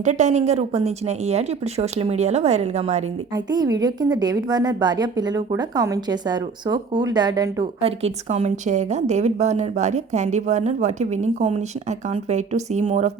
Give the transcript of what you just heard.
Entertaining గా రూపొందించిన ఈ యాడ్ ఇప్పుడు సోషల్ మీడియాలో వైరల్ గా మారింది. అయితే ఈ వీడియో కింద డేవిడ్ వార్నర్ భార్య, పిల్లలు కూడా కామెంట్ చేశారు. So cool dad అంటూ వారి కిడ్స్ కామెంట్ చేయగా, డేవిడ్ వార్నర్ భార్య candy Warner, "What a winning combination! I can't wait to see more of."